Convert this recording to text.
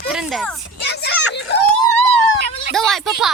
Трендець. Давай, папа.